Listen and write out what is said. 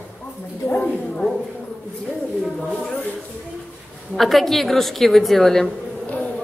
Наряжали елку, делали игрушки. А какие игрушки вы делали?